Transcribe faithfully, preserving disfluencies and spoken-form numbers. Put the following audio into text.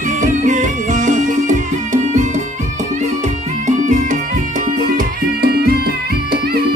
Revelar.